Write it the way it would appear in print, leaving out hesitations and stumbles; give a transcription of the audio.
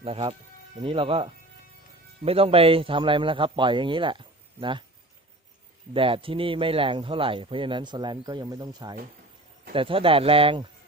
นะครับทีนี้เราก็ ไม่ต้องไปทำอะไรมันแล้วครับ ปล่อยอย่างนี้แหละนะ แดดที่นี่ไม่แรงเท่าไหร่ เพราะฉะนั้นสแลนก็ยังไม่ต้องใช้ แต่ถ้าแดดแรง